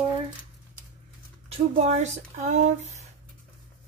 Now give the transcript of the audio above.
2 bars of